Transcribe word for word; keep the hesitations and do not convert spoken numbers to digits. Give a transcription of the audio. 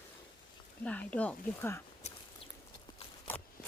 หลายดอกอยู่ค่ะ